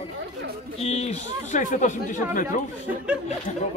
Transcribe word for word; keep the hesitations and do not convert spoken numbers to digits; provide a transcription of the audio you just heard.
I sześćset osiemdziesiąt metrów.